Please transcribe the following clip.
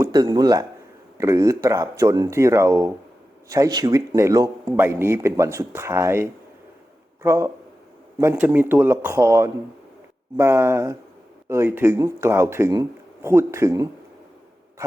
ตึงนู่นแหละ หรือตราบจนที่เรา ใช้ชีวิตในโลกใบนี้เป็นวันสุดท้าย เพราะ มันจะมีตัวละคร มาเอ่ยถึงกล่าวถึงพูดถึง